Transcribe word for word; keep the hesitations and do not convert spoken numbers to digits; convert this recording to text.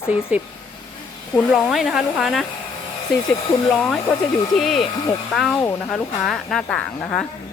สี่สิบ คูณร้อยนะคะ ลูกค้านะ สี่สิบคูณร้อยก็จะอยู่ที่ หก เต้านะคะ ลูกค้าหน้าต่างนะคะ